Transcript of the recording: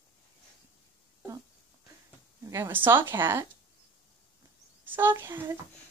Oh. We have a saw cat. Saw cat.